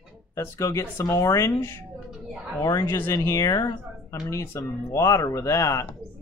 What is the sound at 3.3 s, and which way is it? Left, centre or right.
Speech, left.